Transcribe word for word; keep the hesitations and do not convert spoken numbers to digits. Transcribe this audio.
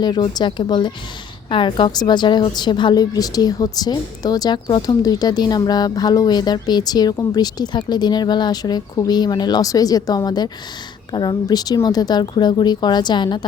রোদ যাকে বলে। আর কক্সবাজারে হচ্ছে ভালোই বৃষ্টি হচ্ছে। তো যাক, প্রথম দুইটা দিন আমরা ভালো ওয়েদার পেয়েছি। এরকম বৃষ্টি থাকলে দিনের বেলা আসলে খুবই মানে লস হয়ে যেত আমাদের, কারণ বৃষ্টির মধ্যে তো আর ঘোরাঘুরি করা যায় না।